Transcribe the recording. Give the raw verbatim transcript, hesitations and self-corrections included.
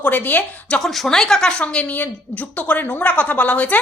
করে দিয়ে যখন সোনাই কাকার সঙ্গে নিয়ে যুক্ত করে নোংরা কথা বলা হয়েছে।